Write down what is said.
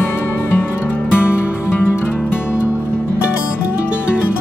(no speech)